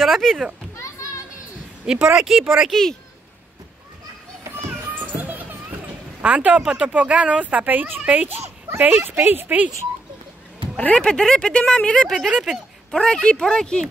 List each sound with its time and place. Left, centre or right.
0.0 s a child's voice: centre
0.7 s children playing: left
1.9 s speech: centre
2.7 s speech: centre
5.1 s children playing: right
6.2 s speech: right
8.7 s a woman's voice: right
10.9 s a child's voice: centre